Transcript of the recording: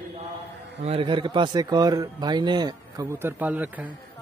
हमारे घर के पास एक और भाई ने कबूतर पाल रखा है।